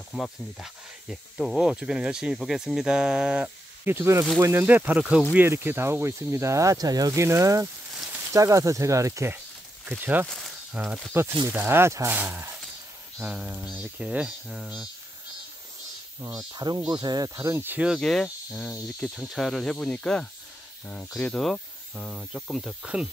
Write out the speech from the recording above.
고맙습니다. 예, 또 주변을 열심히 보겠습니다. 이렇게 주변을 보고 있는데 바로 그 위에 이렇게 나오고 있습니다. 자, 여기는 작아서 제가 이렇게, 그쵸? 덮었습니다. 자, 이렇게 다른 곳에, 다른 지역에 이렇게 정찰을 해보니까 그래도 조금 더 큰.